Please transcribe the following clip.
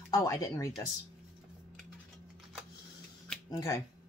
Oh, I didn't read this. Okay.